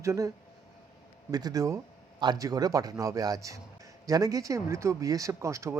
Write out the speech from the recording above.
জন্য মৃতদেহ আরজি করে পাঠানো হবে আজ। জানা গিয়েছে, মৃত বিএসএফ কনস্টেবল।